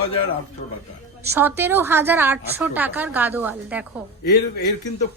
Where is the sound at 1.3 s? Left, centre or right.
Centre.